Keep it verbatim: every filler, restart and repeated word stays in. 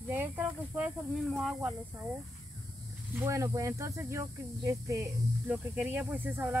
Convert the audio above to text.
Yo creo que fue el mismo agua los ahogó. Bueno, pues entonces yo este, lo que quería pues es hablar.